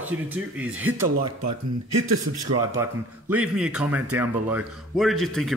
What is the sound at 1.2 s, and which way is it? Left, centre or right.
Speech, right.